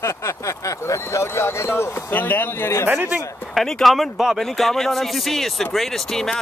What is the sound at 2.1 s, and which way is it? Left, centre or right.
Speech, left.